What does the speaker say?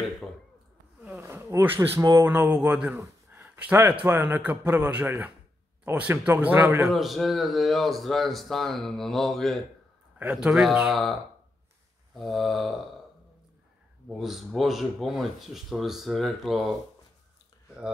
Rekao. Ušli smo u ovu novu godinu. Šta je tvoja neka prva želja? Osim tog zdravlja. Moja prva želja da ja ozdravim, stanem na noge. Eto vidiš. Da, uz Božju pomoć, što bi se reklo,